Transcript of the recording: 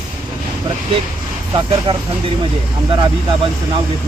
प्रत्येक साखर कारखानदारीमध्ये आमदार अभिजित आबांचं नाव घेतलं.